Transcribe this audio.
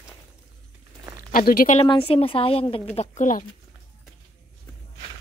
Adu di kalamansi, masayang, dagdadakkelan.